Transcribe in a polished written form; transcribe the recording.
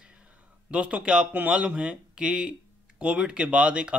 दोस्तों, क्या आपको मालूम है कि कोविड के बाद एक